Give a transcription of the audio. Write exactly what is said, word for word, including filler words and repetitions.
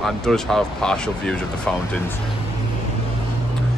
And does have partial views of the fountains.